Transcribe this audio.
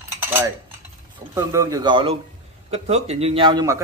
Đây, cũng tương đương vừa rồi luôn, kích thước thì như nhau nhưng mà cái